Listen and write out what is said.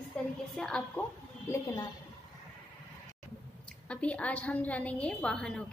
इस तरीके से आपको लिखना है। अभी आज हम जानेंगे वाहनों।